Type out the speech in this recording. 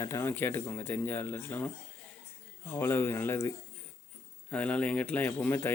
யார்கிட்டனாலும் கேட்டுக்கோங்க, தெரிஞ்ச ஆள்கிட்டலாம் அவ்வளவு நல்லது. அதனால் எங்கிட்டலாம் எப்போவுமே தயிர்.